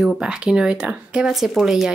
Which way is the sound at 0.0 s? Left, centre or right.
Centre.